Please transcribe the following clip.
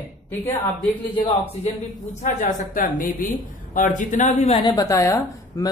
ठीक है, आप देख लीजिएगा, ऑक्सीजन भी पूछा जा सकता है मे बी। और जितना भी मैंने बताया,